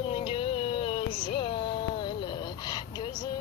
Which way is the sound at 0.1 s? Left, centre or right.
Centre.